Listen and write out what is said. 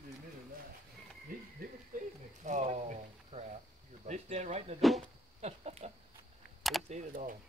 He was seeing me. Oh, crap. They stand right in the door. They seen it all.